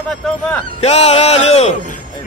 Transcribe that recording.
Caralho!